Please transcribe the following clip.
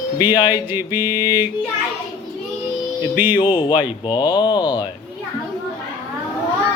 BIG big, BOY boy.